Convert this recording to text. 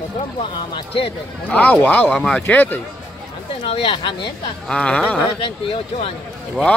Trompo a machete. Ah, wow, a machete. Antes no había herramientas. Ajá. Yo tengo 78 años. Wow.